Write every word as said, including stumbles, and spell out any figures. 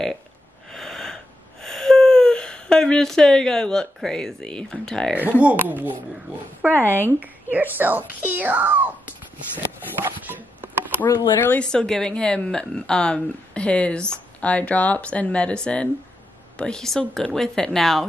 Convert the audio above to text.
I'm just saying I look crazy. I'm tired. Whoa, whoa, whoa, whoa, whoa. Frank, you're so cute. He said, watch it. We're literally still giving him um, his eye drops and medicine, but he's so good with it now.